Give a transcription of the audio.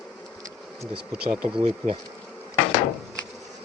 Десь початок липня.